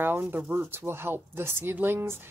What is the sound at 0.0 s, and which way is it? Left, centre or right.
Speech, right.